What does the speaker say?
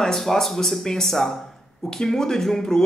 Mais fácil você pensar o que muda de um para o